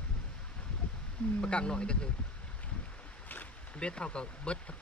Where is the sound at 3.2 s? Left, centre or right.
Left.